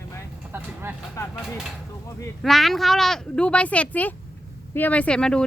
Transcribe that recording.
ไหม ตัดติดไหม ตัดมาผิดสูงมาผิด ร้านเขาแล้วดูใบเสร็จสิ พี่เอาใบเสร็จมาดู